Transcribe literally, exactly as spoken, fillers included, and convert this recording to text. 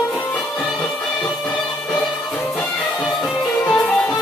(no speech)